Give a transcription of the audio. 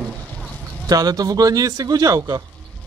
Ty, ale to w ogóle nie jest jego działka.